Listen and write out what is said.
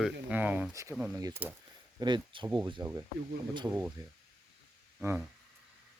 시켜놓는 게 좋아. 그래, 접어보자고요. 한번 접어보세요.